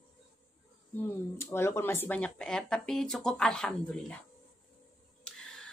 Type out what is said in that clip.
Walaupun masih banyak PR, tapi cukup alhamdulillah.